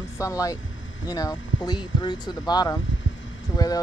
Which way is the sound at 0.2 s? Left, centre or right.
Centre.